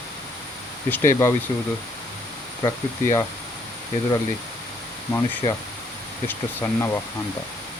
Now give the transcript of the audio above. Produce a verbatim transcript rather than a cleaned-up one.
ಇಷ್ಟೇ ಭಾವಿಸುವುದು, ಪ್ರಕೃತಿಯ ಎದುರಲ್ಲಿ ಮನುಷ್ಯ ಎಷ್ಟು ಸಣ್ಣವ ಅಂತ.